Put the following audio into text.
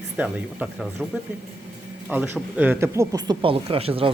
Стелею. Отак треба зробити. Але щоб тепло поступало, краще зразу.